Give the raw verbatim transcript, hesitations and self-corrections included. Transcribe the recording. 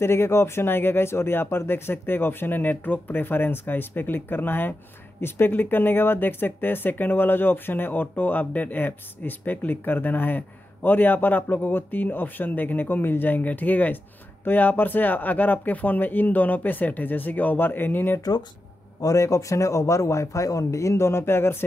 तरीके का ऑप्शन आएगा गाइस। और यहाँ पर देख सकते हैं एक ऑप्शन है नेटवर्क प्रेफरेंस का, इस पर क्लिक करना है। इस पर क्लिक करने के बाद देख सकते हैं सेकंड वाला जो ऑप्शन है auto update apps, इस पर क्लिक कर देना है। और यहाँ पर आप लोगों को तीन ऑप्शन देखने को मिल जाएंगे, ठीक है गाइस। तो यहाँ पर से अगर आपके फ़ोन में इन दोनों पे सेट है, जैसे कि over any networks और एक ऑप्शन है over wifi only, इन दोनों पे अगर।